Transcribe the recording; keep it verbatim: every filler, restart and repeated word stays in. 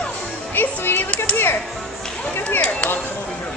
Hey, sweetie, look up here. Look up here. Mom, come over here.